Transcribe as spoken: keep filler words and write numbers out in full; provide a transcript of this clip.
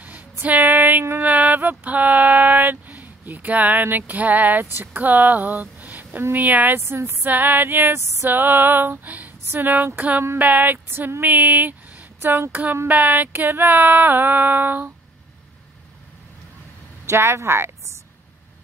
tearing love apart. You're gonna catch a cold from the ice inside your soul. So don't come back to me, don't come back at all. Jar of Hearts.